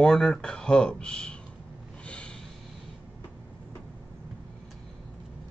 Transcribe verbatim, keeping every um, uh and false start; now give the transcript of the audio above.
Corner Cubs.